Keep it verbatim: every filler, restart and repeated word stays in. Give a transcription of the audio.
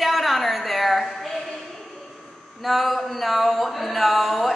Out on her there. No, no, no.